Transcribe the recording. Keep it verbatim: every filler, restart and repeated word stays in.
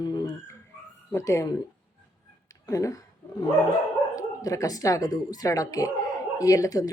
ಮತ್ತು ಏನು ಒಂಥರ ಕಷ್ಟ ಆಗೋದು ಉಸಿರಾಡೋಕ್ಕೆ, ಈ ಎಲ್ಲ ತೊಂದರೆ.